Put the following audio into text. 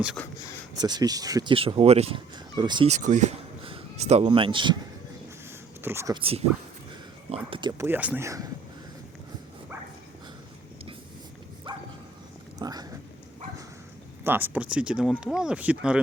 Це свідчить, що ті, що говорять російською, стало менше в Трускавці. От таке пояснення. Та, Спортсіті демонтували, вхід на ринок.